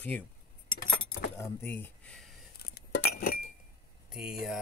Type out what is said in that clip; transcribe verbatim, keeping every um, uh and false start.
View. Um, the the uh,